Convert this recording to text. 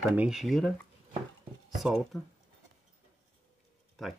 Também gira, solta. Tá.